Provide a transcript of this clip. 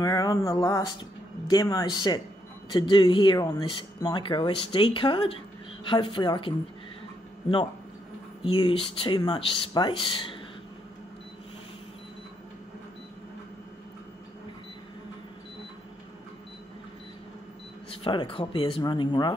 We're on the last demo set to do here on this micro SD card. Hopefully I can not use too much space. This photocopier's running rough.